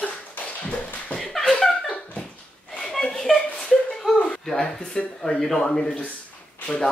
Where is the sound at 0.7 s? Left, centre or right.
Left.